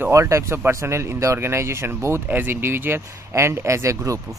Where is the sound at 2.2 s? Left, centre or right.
Right.